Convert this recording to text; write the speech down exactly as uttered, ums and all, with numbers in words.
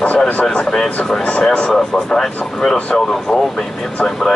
Senhoras e senhores clientes, com licença, boa tarde. Sou o primeiro oficial do voo, bem-vindos à Embraer.